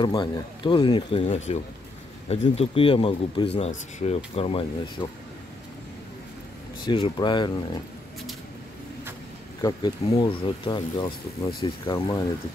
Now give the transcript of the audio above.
Кармане. Тоже никто не носил. Один только я могу признаться, что я в кармане носил. Все же правильные. Как это можно так галстук носить в кармане?